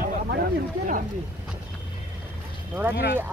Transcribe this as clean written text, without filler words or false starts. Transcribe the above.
Madam जी रुकिए ना। Nora जी।